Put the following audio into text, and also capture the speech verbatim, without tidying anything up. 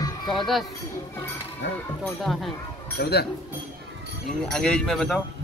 चौदह चौदह हैं। चौदह। अंग्रेजी में बताओ।